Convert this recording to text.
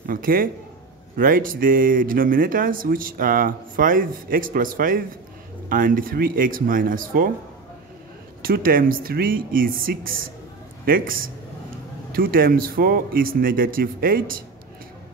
Okay, write the denominators, which are 5x plus 5 and 3x minus 4. 2 times 3 is 6x. 2 times 4 is negative 8.